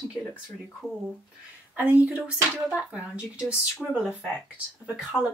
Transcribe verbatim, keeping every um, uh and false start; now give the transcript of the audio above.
Think it looks really cool. And then you could also do a background. You could do a scribble effect of a colour.